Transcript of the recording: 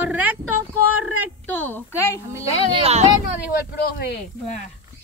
Correcto, correcto. Ok. Bueno, dijo el profe.